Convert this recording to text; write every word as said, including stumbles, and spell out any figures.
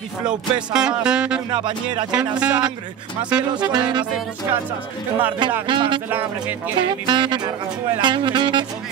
Mi flow pesa más que una bañera llena de sangre, más que los colegas de tus cachas, el mar de lágrimas del hambre que tiene mi peña en Arganzuela.